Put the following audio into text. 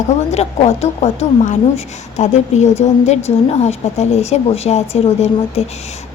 দেখো বন্ধুরা, কত কত মানুষ তাদের প্রিয়জনদের জন্য হাসপাতালে এসে বসে আছে রোদের মধ্যে।